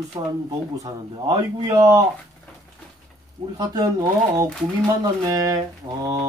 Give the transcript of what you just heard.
울산 동구 사는데, 아이구야, 우리 같은 구민 만났네.